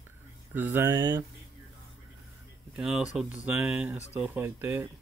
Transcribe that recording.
Design. You can also design and stuff like that.